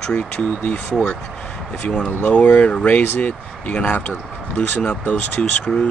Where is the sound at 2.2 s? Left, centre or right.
Left.